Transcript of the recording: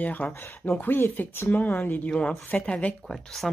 Hein. Donc oui, effectivement, hein, les lions, hein, vous faites avec, quoi, tout simplement.